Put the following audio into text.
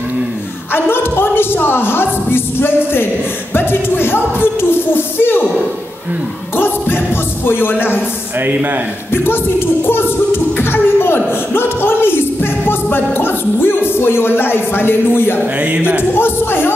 And not only shall our hearts be strengthened, but it will help you to fulfill God's purpose for your life. Amen. Because it will cause you to carry on not only His purpose, but God's will for your life. Hallelujah. Amen. It will also help